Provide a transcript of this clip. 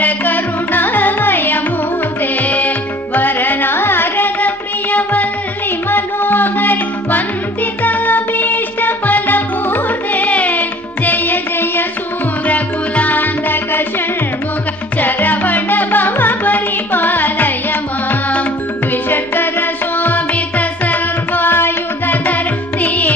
ಕರುಣಾಮಯ ಮೂರ್ತೆ ವರನಾರದ ಪ್ರಿಯವಲ್ಲಿ ಮನೋಹರ ವಂದಿತಾಭೀಷ್ಟ ಫಲಪೂರ್ತೆ ಜಯ ಜಯ ಸೂರಕುಲಾಂಧಕ ಷಣ್ಮುಖ ಶರವಣ ಭವ ಪರಿಪಾಲಯ ಮಾಂ. ದ್ವಿಷಟ್ಕರ ಶೋಭಿತ ಸರ್ವಾಯುಧಧರ.